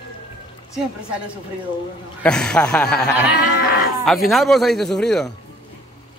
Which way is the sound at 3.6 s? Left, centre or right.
Left.